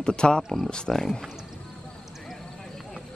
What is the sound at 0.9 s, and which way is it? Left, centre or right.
Speech, centre.